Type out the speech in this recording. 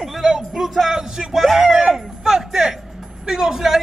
Little old blue towels and shit walking around. Fuck that. We gonna sit out here.